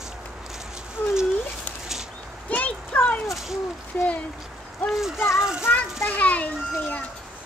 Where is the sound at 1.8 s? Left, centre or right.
Centre.